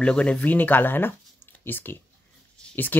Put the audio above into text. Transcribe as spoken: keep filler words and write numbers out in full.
लोगों ने v निकाला है ना, इसकी इसकी।